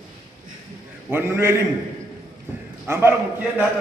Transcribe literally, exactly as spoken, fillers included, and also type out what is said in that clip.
Wanunue elimu ambalo mkienda hata.